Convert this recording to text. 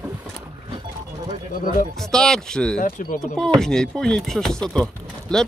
Dobra, Starczy. Starczy, bo To później przecież co to?